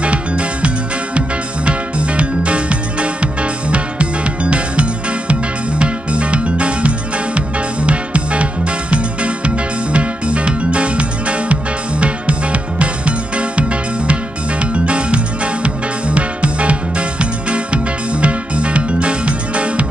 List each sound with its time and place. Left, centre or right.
0.0 s music: right
1.7 s music: right
18.1 s music: right